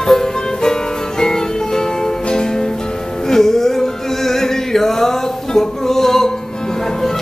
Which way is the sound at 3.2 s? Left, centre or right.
Centre.